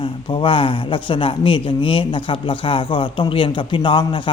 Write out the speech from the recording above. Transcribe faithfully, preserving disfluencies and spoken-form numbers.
เพราะว่าลักษณะมีดอย่างนี้นะครับ ราคาก็ต้องเรียนกับพี่น้องนะครับ